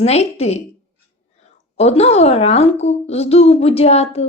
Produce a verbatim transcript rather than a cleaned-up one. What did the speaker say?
Знайти. Одного ранку з дубу дятел.